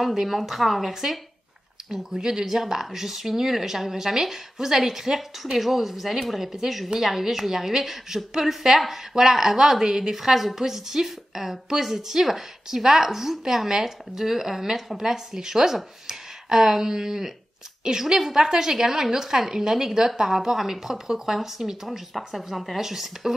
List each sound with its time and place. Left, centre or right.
0.1 s speech: centre
2.1 s a woman's voice: centre
20.2 s speech: centre
22.8 s speech: centre